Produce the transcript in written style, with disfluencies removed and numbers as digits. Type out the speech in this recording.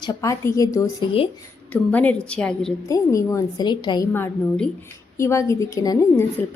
ಚಪಾತಿಗೆ, ದೋಸೆಗೆ ತುಂಬಾ ರುಚಿಯಾಗಿರುತ್ತೆ. ನೀವು ಒಂದ್ಸಲ ಟ್ರೈ ಮಾಡಿ ನೋಡಿ. ಇವಾಗ ಇದಕ್ಕೆ ನಾನು ಇನ್ನೊಂದು ಸ್ವಲ್ಪ.